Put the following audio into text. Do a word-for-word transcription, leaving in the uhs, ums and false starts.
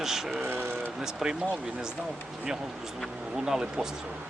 Ж е, не сприймав і не знав, в нього лунали постріли.